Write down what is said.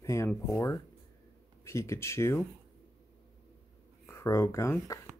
Panpour, Pikachu, Croagunk,